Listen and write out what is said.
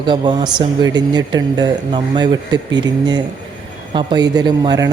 വാസം വെടിഞ്ഞിട്ടുണ്ട്, നമ്മെ വിട്ട് പിരിഞ്ഞ് ആ പൈതലും.